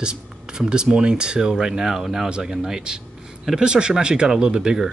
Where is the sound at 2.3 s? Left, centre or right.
Centre.